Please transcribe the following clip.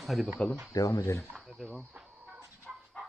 Hadi bakalım devam edelim. Devam.